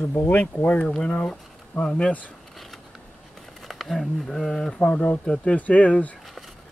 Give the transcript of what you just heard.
The link wire went out on this, and found out that this is